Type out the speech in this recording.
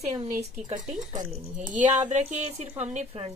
से हमने इसकी कटिंग कर लेनी है। ये याद रखिए, सिर्फ हमने फ्रंट।